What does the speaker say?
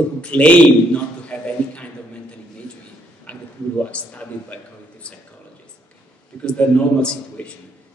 Who claim not to have any kind of mental imagery are the people who are studied by cognitive psychologists, okay? Because they're normal situation.